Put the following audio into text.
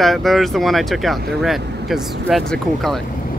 There's the one I took out. They're red, because red's a cool color.